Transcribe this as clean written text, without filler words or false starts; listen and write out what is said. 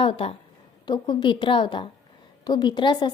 होता. तो खूप भित्रा होता. तो भित्रा.